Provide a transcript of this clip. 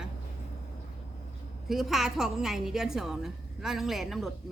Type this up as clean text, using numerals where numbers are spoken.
ถือพาทองไงนี่เดือน 2 นะ แล้วนังแลนน้ำรถ